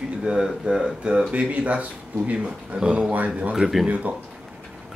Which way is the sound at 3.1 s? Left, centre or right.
Right.